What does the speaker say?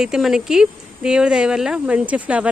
అయితే మనకి దేవుడి దయ వల్ల మంచి ఫ్లవర్.